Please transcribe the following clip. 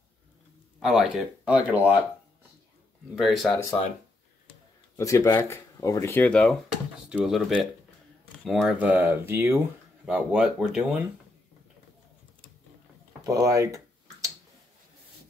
I like it. I like it a lot. I'm very satisfied. Let's get back over to here though. Let's do a little bit more of a view about what we're doing. But like,